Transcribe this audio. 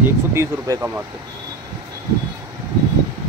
130 रुपये का मात्र।